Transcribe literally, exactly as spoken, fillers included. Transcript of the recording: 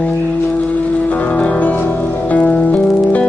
(no speech)